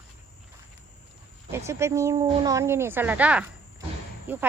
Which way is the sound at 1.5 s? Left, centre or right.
Centre.